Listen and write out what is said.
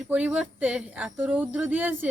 পরিবর্তে এত রৌদ্র দিয়েছে।